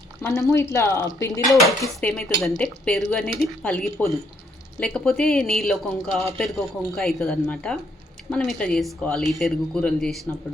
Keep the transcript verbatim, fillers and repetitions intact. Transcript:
మనము ఇట్లా పిండిలో ఉడికిస్తే ఏమవుతుందంటే పెరుగు అనేది పలిగిపోదు, లేకపోతే నీళ్ళు కొంక పెరుగు కొంక అవుతుంది అనమాట. మనం ఇట్లా చేసుకోవాలి ఈ పెరుగు కూరలు చేసినప్పుడు.